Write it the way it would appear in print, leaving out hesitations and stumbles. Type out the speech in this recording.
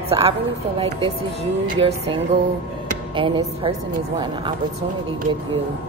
So I really feel like this is you, you're single, and this person is wanting an opportunity with you.